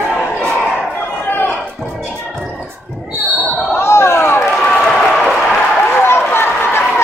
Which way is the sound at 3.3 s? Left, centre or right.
Right.